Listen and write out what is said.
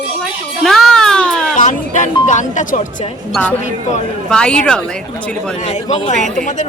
না। গানটা চর্চায় ছবির পর। ভাইরাল অ্যাকচুয়ালি বলা যায়। এবং তোমাদের।